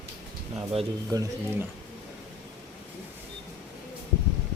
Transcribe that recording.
આ બાજુ ગણેશજીના.